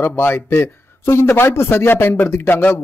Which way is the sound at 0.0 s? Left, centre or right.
Left.